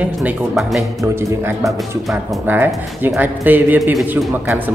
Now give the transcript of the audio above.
នៃកូនបាសនេះ ដូចជាយើងអាចបើកវិទ្យុបានផងដែរ។ យើងអាចផ្ទេរវាពីវិទ្យុមកកាន់